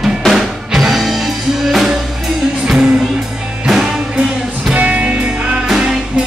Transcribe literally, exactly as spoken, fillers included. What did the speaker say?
I can turn this blue, and there's nothing I can.